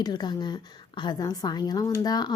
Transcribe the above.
இருக்காங்க. அதுதான் சாயங்காலம் வந்தால்.